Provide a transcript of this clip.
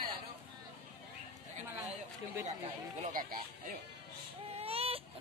Malah diombe dhewe. Delok kakak, ayo.